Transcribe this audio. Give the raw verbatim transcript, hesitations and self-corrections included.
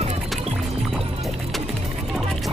(no speech)